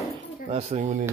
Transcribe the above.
Last thing we need.